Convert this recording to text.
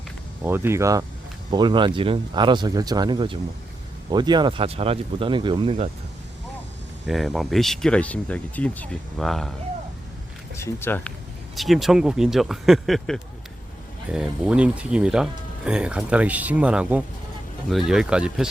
어디가 먹을 만한지는 알아서 결정하는 거죠 뭐. 어디 하나 다 잘하지 못하는 게 없는 것 같아. 예, 막 몇십 개가 있습니다. 여기 튀김집이. 와, 진짜 튀김 천국 인정. 예, 모닝 튀김이라 예, 간단하게 시식만 하고 오늘은 여기까지 패스.